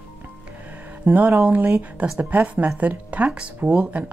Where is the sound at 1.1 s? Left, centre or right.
Right.